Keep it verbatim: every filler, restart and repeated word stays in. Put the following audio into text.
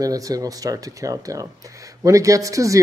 Minutes, and it'll start to count down. When it gets to zero,